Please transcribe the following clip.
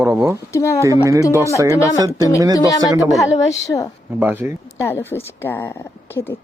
করাবো। তুমি আমাকে 3 মিনিট 10 সেকেন্ড আছে, 3 মিনিট 10 তুমি আমাকে সেকেন্ড বলো। ভালোবাসো? বাসি। তাহলে ফুচকা খেতে।